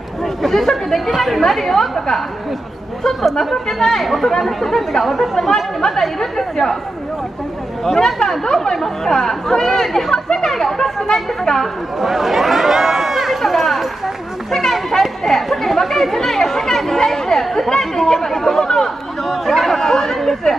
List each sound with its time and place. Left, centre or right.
0.2 s speech: centre
1.1 s speech: centre
1.4 s speech: centre
5.9 s speech: centre
8.5 s speech: centre
10.1 s speech: left
10.5 s speech: centre
12.0 s speech: centre
19.2 s speech: centre